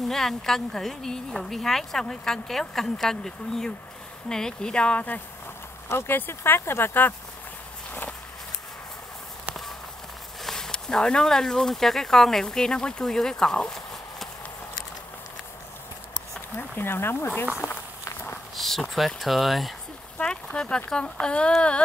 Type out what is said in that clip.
Nữa anh cân thử đi, ví dụ đi hái xong cái cân kéo cân cân được bao nhiêu. Cái này nó chỉ đo thôi. Ok, xuất phát thôi bà con. Đội nó lên luôn cho cái con này con kia nó không có chui vô cái cổ. Đó, khi nào nóng rồi kéo xuống. Xuất phát thôi. Xuất phát thôi bà con ơi.